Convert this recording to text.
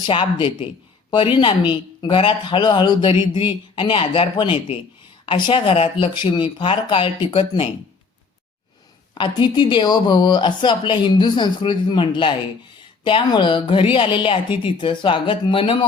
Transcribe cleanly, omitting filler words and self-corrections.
शाप देते. परिणामी घरात हळूहळू दरिद्री आणि आजारपण येते. अशा घरात लक्ष्मी फार काळ टिकत नाही. अतिथी देवो भव असं आपल्या हिंदू संस्कृतीत म्हटलं आहे. त्यामुळं घरी आलेल्या अतिथीचं स्वागत.